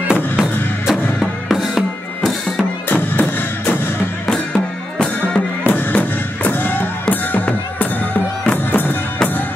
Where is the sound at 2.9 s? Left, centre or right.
Left.